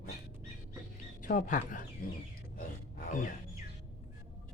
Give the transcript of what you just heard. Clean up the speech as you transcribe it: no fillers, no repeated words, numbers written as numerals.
ชอบผักเหรอ อืมเออเอาละ